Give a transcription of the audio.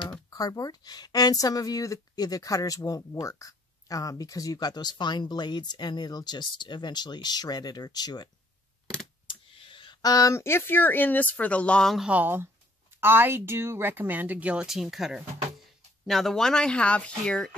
cardboard. And some of you, the cutters won't work because you've got those fine blades and it'll just eventually shred it or chew it. If you're in this for the long haul, I do recommend a guillotine cutter. Now, the one I have here